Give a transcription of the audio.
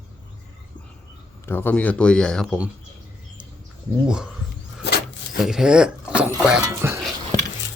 แต่ก็มีแต่ตัวใหญ่ครับผม อู้ ใหญ่แท้28